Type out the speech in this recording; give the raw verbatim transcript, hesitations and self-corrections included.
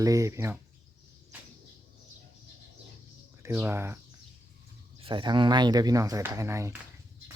เลพี่น้อง ถือว่า ใส่ทั้งในเด้อพี่น้องใส่ภายใน